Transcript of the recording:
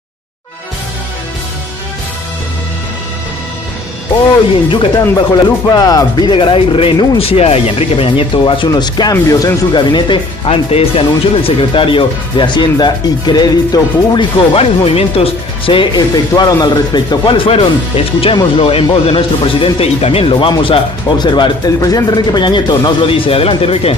Hoy en Yucatán bajo la lupa, Videgaray renuncia y Enrique Peña Nieto hace unos cambios en su gabinete ante este anuncio del secretario de Hacienda y Crédito Público. Varios movimientos se efectuaron al respecto. ¿Cuáles fueron? Escuchémoslo en voz de nuestro presidente y también lo vamos a observar. El presidente Enrique Peña Nieto nos lo dice. Adelante, Enrique.